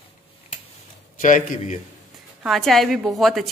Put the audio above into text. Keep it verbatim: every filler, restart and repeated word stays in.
चाय की भी है। हाँ, चाय भी बहुत अच्छी।